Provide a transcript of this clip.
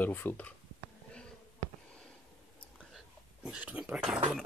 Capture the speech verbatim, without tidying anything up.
O filtro. Isto vem para aqui agora.